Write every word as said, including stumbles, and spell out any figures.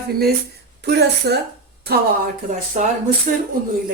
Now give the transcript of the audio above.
Tarifimiz pırasa tava arkadaşlar. Mısır unuyla.